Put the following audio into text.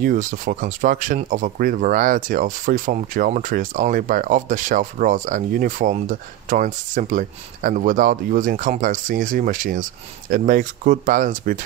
Used for construction of a great variety of freeform geometries only by off-the-shelf rods and uniformed joints simply, and without using complex CNC machines. It makes good balance between.